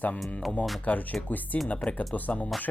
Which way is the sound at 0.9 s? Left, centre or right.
Left.